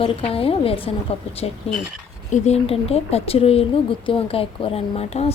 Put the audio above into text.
కొబ్బరికాయ వేరుశనగపప్పు చట్నీ. ఇదేంటంటే పచ్చి రొయ్యలు గుత్తి వంకాయ కూర అనమాట.